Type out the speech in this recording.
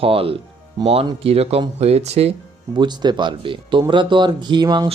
ফল, মন কীরকম হয়েছে বুঝতে পারবে। তোমরা তো আর ঘি মাংস।